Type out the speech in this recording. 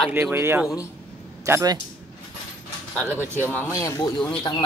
เรียกไว้เรียว จัดไว้ ตัดแล้วก็เชื่อมาไม่บุอยู่นี่ตั้ง